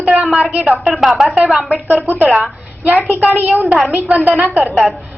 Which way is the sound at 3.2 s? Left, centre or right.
Right.